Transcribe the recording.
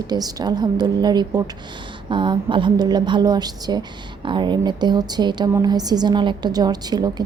Test আলহামদুলিল্লাহ report আলহামদুলিল্লাহ ভালো আসছে। আর এমনিতে হচ্ছে এটা মনে হয় সিজনাল একটা জ্বর ছিল।